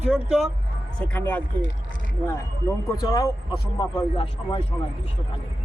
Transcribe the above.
চড়তো, সেখানে আজকে নৌকো চড়াও অসম্ভব হয়ে যায় সময় সময় গ্রীষ্মকালে।